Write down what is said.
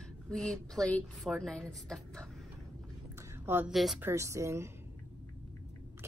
We played Fortnite and stuff while this person.